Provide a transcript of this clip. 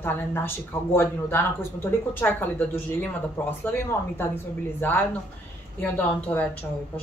Naši kao godinu dana koji smo toliko čekali da doživimo, da proslavimo, a mi tad nismo bili zajedno. I onda on to veče, ovaj,